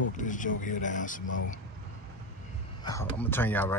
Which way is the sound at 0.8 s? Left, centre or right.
Left.